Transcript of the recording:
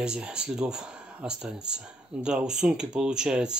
Следов останется. Да, у сумки получается.